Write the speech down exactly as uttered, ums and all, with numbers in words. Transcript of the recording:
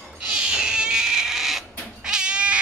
(no speech)